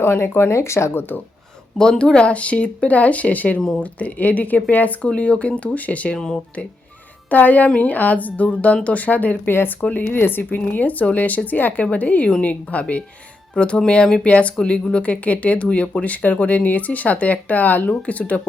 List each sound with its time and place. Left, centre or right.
0.0 s speech: left
0.9 s speech: left
1.8 s speech: centre
6.1 s speech: centre
7.3 s speech: left
9.5 s speech: left
9.8 s speech: left
10.7 s speech: left